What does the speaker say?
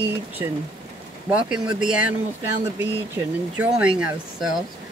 Beach and walking with the animals down the beach and enjoying ourselves.